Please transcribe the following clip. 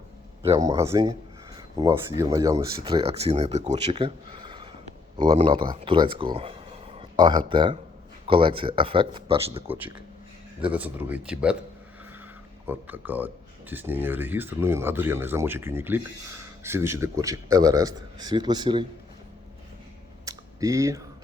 Прямо в магазині у нас є в наявності три акційних декорчики ламіната турецького АГТ, колекція Ефект, перший декорчик 902 Тібет. От така от тіснення в регістр. Ну, він одуренний замочок Uniclick. Слідуючий декорчик Еверест, світло-сірий. І